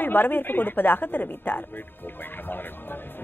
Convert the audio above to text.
வரவேற்பு கொடுப்பதாக தெரிவித்தார்.